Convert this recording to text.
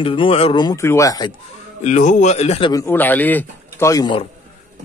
نوع الريموت الواحد اللي هو اللي إحنا بنقول عليه timer.